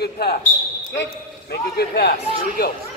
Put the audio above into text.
Good pass. Make a good pass. Here we go.